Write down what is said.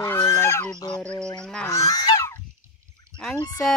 Lagi berenang. Angsa.